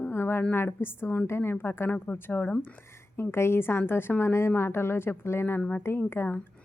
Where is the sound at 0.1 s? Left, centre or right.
Left.